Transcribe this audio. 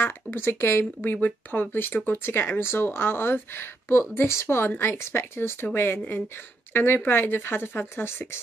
That was a game we would probably struggle to get a result out of, but this one I expected us to win, and I know Brighton have had a fantastic